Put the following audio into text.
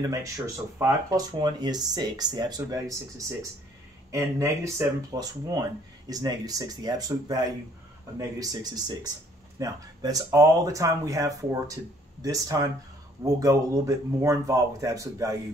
To make sure, so 5 plus 1 is 6. The absolute value of 6 is 6. And negative 7 plus 1 is negative 6. The absolute value of negative 6 is 6. Now, that's all the time we have for this time. We'll go a little bit more involved with absolute value.